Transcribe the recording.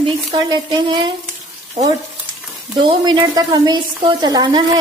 Mix कर लेते हैं और 2 मिनट तक हमें इसको चलाना है।